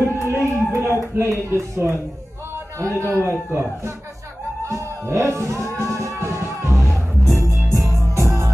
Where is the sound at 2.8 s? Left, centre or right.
Right.